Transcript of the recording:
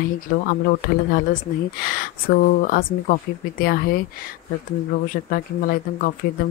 नाही गेलो, आम्हाला उठायला झालंच नाही. सो आज मी कॉफी पिते आहे. तर तुम्ही बघू शकता की मला एकदम कॉफी एकदम.